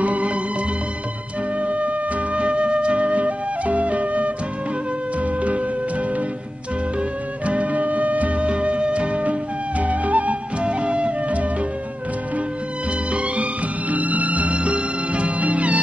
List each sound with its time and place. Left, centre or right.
0.0 s music: right
1.6 s music: right
2.3 s flute: right
7.4 s music: right
10.7 s music: right
13.1 s music: right